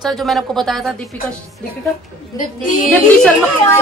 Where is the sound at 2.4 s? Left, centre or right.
Left.